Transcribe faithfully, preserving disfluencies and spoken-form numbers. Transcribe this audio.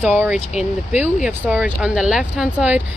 Storage in the boot. You have storage on the left hand side.